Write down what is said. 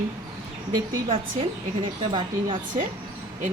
দেখতেই পাচ্ছেন এখানে একটা বাটি আছে, এর।